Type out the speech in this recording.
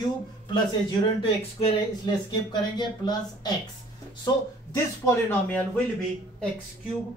Cube plus ये 0 into x square है, इसलिए स्किप करेंगे, plus x. So this polynomial will be x cube.